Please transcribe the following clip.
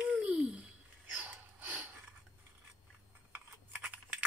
Me.